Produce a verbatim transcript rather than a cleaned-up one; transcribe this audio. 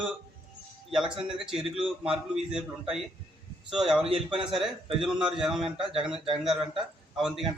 Election అనేది చేరికలు, మార్పులు, ఈ చేర్పులు ఉంటాయి. సో ఎవరు వెళ్ళిపోయినా సరే ప్రజలు ఉన్నారు జనం వెంట, జగన్ జగన్ గారి వెంట, అవంతి.